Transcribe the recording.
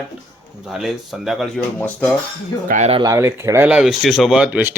झाले संध्याकाळची वेळ मस्त. कायरा लागले खेळायला वेष्टीसोबत. वेष्टी.